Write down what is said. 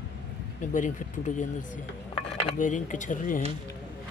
Bearing फिर टूट गई अंदर से। बैरिंग के छर्रे हैं।